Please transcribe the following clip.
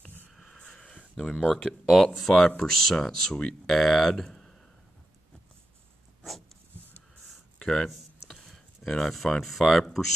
Then we mark it up 5%. So we add, okay, and I find 5%